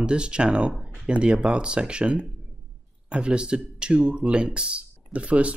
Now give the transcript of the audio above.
On this channel, in the About section, I've listed two links. The first